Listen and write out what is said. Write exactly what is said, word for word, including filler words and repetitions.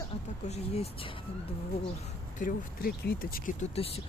А також є дво, трьох, три квіточки тут ось.